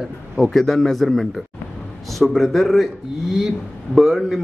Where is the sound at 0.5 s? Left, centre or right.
Centre.